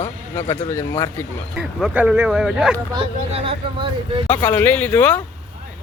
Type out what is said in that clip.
નકર તો માર્કેટમાં બકાલું લેવા આવ્યો છે. બકાલું લઈ લીધું હો.